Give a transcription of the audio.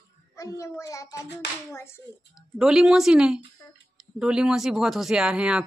उनने बोला था डोली मौसी। डोली मौसी ने? डोली मौसी बहुत होशियार हैं आप।